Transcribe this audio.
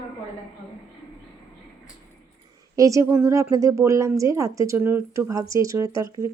পরে দেখা হবে। এই যে বন্ধুরা, আপনাদের বললাম যে রাতের জন্য একটু ভাবছি এঁচোড়ের তরকারি।